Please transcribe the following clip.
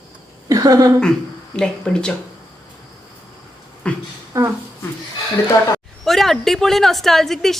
ദേ പിടിച്ചോ. എടുത്തോട്ടോ. ഒരു അടിപൊളി നൊസ്റ്റാൾജിക് ഡിഷ്.